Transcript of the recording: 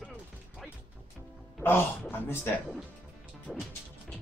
Oh, I missed that.